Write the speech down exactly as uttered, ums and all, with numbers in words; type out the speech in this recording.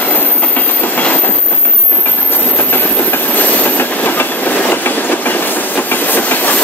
(no speech)